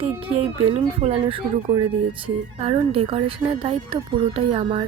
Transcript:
গিয়েই বেলুন ফোলানো শুরু করে দিয়েছি, কারণ ডেকোরেশনের দায়িত্ব পুরোটাই আমার।